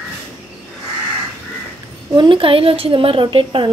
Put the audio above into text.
ஒன்று கையில் வச்சு இந்த மாதிரி ரொட்டேட் பண்ணணும்.